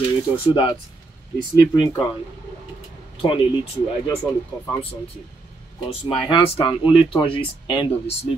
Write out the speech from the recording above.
Generator so that the slip ring can turn a little. I just want to confirm something because my hands can only touch this end of the slip.